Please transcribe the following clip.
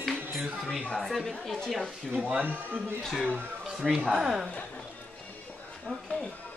2, 3 high. 7, 8, yeah. 2, 1, 2, 3 high. Ah. Okay.